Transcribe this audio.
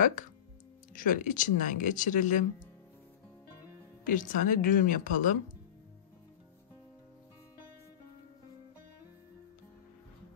Şöyle içinden geçirelim. Bir tane düğüm yapalım.